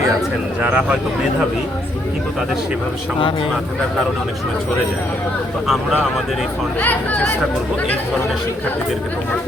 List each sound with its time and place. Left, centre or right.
0.6 s speech: centre
5.6 s speech: centre
6.7 s speech: left